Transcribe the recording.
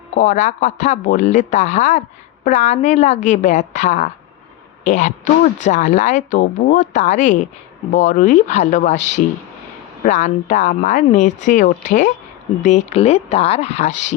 কড়া কথা বললে তাহার প্রাণে লাগে ব্যথা। এত জ্বালায় তবুও তারে বড়ই ভালোবাসি, প্রাণটা আমার নেচে ওঠে দেখলে তার হাসি।